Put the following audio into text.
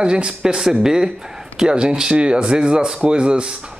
A gente perceber que a gente, às vezes as coisas